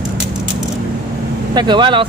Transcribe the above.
ถ้าเกิดว่าเรา